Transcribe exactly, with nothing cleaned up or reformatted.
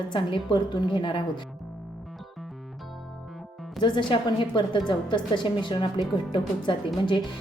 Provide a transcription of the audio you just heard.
चांगले परतून घेणार आहोत. जसजसे आपण हे परतत जाऊ तसतसे मिश्रण आपले घट्ट होत जाते. म्हणजे.